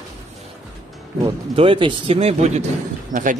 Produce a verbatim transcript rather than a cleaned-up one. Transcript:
Вот. До этой стены будет находиться.